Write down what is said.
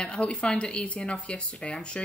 I hope you found it easy enough yesterday. I'm sure